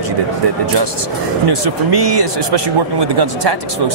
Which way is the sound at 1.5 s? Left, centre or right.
Right.